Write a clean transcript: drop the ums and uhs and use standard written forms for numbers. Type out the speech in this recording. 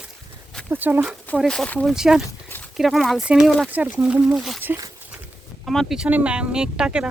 তো চলো পরে কথা বলছি। আর কীরকম আলসেমিও লাগছে আর ঘুম ঘুমও পাচ্ছে। আমার পিছনে মেঘটাকে।